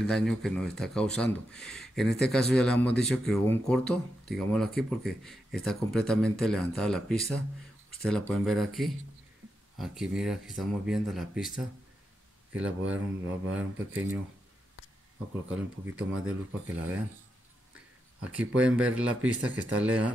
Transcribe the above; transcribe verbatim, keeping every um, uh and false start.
Daño que nos está causando. En este caso ya le hemos dicho que hubo un corto, digámoslo aquí, porque está completamente levantada la pista. Ustedes la pueden ver aquí. Aquí, mira, aquí estamos viendo la pista. Que la voy a dar un, voy a dar un pequeño, voy a colocarle un poquito más de luz para que la vean. Aquí pueden ver la pista que está